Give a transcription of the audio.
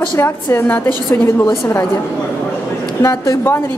Ваша реакція на те, що сьогодні відбулося в Раді? На той банер,